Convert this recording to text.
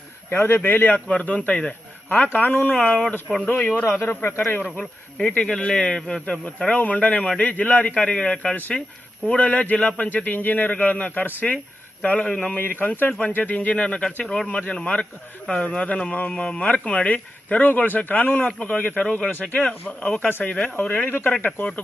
ಯಾವುದೇ ಬೇಲಿ ಹಾಕಬಾರ್ದು ಅಂತ ಇದೆ. ಆ ಕಾನೂನು ಅಳವಡಿಸ್ಕೊಂಡು ಇವರು ಅದರ ಪ್ರಕಾರ ಇವರು ಫುಲ್ ಮೀಟಿಂಗಲ್ಲಿ ತೆರವು ಮಂಡನೆ ಮಾಡಿ ಜಿಲ್ಲಾಧಿಕಾರಿಗಳಿಗೆ ಕಳಿಸಿ, ಕೂಡಲೇ ಜಿಲ್ಲಾ ಪಂಚಾಯತ್ ಇಂಜಿನಿಯರ್ಗಳನ್ನು ಕರೆಸಿ, ನಮ್ಮ ಈ ಕನ್ಸರ್ನ್ ಪಂಚಾಯತ್ ಇಂಜಿನಿಯರ್ನ ಕರೆಸಿ road margin mark ಅದನ್ನು ಮಾರ್ಕ್ ಮಾಡಿ ತೆರವುಗೊಳಿಸೋಕೆ, ಕಾನೂನಾತ್ಮಕವಾಗಿ ತೆರವುಗೊಳಿಸೋಕ್ಕೆ ಅವಕಾಶ ಇದೆ. ಅವ್ರು ಹೇಳಿದ್ದು ಕರೆಕ್ಟ್ ಕೋರ್ಟ್.